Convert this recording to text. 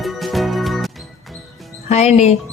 Hi అండి.